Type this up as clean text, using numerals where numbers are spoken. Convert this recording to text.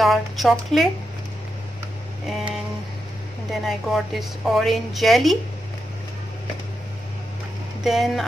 Dark chocolate, and then I got this orange jelly. Then